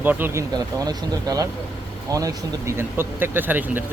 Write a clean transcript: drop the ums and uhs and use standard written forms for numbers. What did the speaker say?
Bottle green কালারটা অনেক সুন্দর কালার, অনেক সুন্দর ডিজাইন, প্রত্যেকটা শাড়ি সুন্দর।